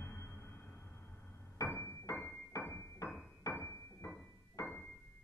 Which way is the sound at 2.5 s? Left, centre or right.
Left.